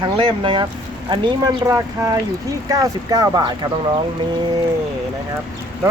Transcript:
ทั้งเล่มนะครับ อันนี้มันราคาอยู่ที่ 99 บาทครับน้องๆนี่นะครับ